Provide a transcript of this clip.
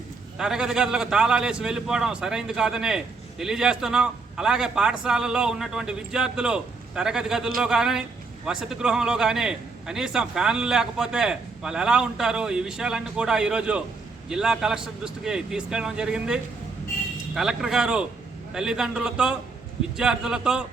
తరగతి గదులకు తాళాలేసి వెళ్ళిపోవడం సరైంది కాదని తెలియజేస్తున్నాం. అలాగే పాఠశాలలో ఉన్నటువంటి విద్యార్థులు తరగతి గదుల్లో కానీ వసతి గృహంలో కానీ కనీసం ఫ్యాన్లు లేకపోతే వాళ్ళు ఎలా ఉంటారు? ఈ విషయాలన్నీ కూడా ఈరోజు జిల్లా కలెక్టర్ దృష్టికి తీసుకెళ్ళడం జరిగింది. కలెక్టర్ గారు తల్లిదండ్రులతో, విద్యార్థులతో.